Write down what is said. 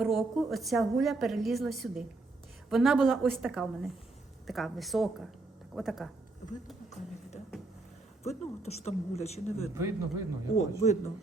Року оця гуля перелізла сюди. Вона була ось така у мене, така висока, так, отака. Видно на камері, так? Видно, то, що там гуля, чи не видно? Видно, видно. Я бачу. О, видно.